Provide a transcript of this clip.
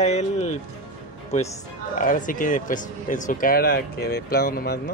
Él, pues ahora sí que pues en su cara que de plano nomás no.